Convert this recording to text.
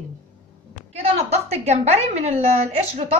كده نضفت الجمبري من القشر.